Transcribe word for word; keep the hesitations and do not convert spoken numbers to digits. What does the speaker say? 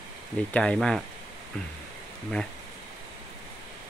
ดีใจมาก มา